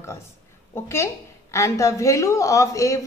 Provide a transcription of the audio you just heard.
Okay, and the value of